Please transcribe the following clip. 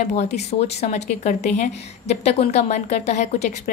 बहुत ही सोच समझ के करते हैं। जब तक उनका मन करता है कुछ एक्सप्रेस।